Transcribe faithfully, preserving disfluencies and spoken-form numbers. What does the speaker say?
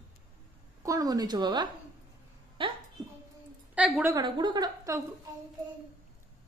କ'ଣ ବନେଇଛ ବାବା? ଏ ଗୋଡ଼ କାଢ଼, ଗୋଡ଼ କାଢ଼ ତା ଉପରୁ।